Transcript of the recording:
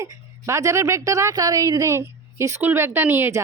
বাজারের ব্যাগটা রাখ আর এই নে স্কুল ব্যাগটা নিয়ে যা।